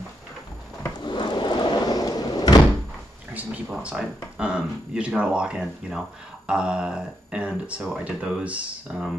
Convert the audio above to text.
There's some people outside. You just gotta lock in, you know. And so I did those.